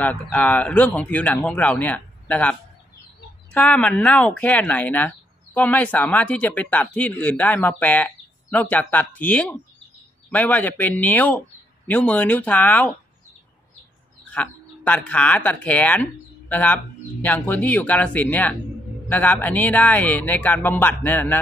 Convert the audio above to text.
เรื่องของผิวหนังของเราเนี่ยนะครับ ถ้ามันเน่าแค่ไหนนะก็ไม่สามารถที่จะไปตัดที่อื่นได้มาแปะนอกจากตัดทิ้ง ไม่ว่าจะเป็นนิ้วมือนิ้วเท้า ตัดขาตัดแขนนะครับอย่างคนที่อยู่กาฬสินธุ์เนี่ย นะครับอันนี้ได้ในการบำบัดเนี่ยนะ